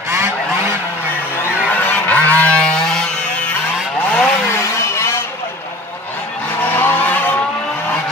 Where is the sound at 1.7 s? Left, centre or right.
Left.